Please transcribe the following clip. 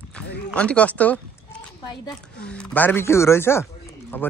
Aunty कस्तो हो? Barbecue रहेछ। अब।